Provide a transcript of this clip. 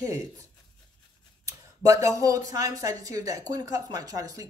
Kids. But the whole time, Sagittarius, that Queen of Cups might try to sleep.